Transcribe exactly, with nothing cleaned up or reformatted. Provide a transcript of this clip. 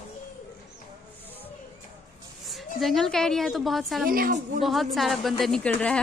जंगल का एरिया है तो बहुत सारा बहुत सारा बंदर निकल रहा है।